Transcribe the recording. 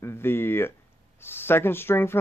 The second string from